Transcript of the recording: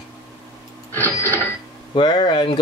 Where I'm